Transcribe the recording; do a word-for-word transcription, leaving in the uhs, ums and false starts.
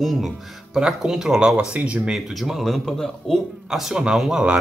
Uno para controlar o acendimento de uma lâmpada ou acionar um alarme.